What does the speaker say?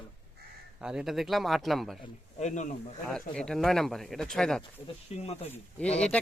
আর এটা দেখলাম 8 নাম্বার। এই 9 নম্বর। আর এটা 9 নাম্বার, এটা 6 দাঁত। এটা শিং মাথা কি? এটা।